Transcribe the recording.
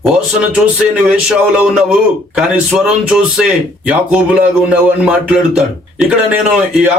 వాసన చూస్తే నువ్వు ఏశావులో ఉన్నావు, కానీ స్వరం చూస్తే యాకోబులాగా ఉన్నావు అని మాట్లాడుతాడు. ఇక్కడ నేను ఈ